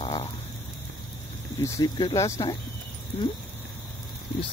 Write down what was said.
Did you sleep good last night? Hmm? You